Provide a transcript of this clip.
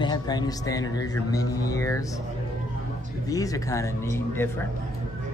They have kind of standard. Here's your mini ears. These are kind of neat and different.